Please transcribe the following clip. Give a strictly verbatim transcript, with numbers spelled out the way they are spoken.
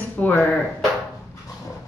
For.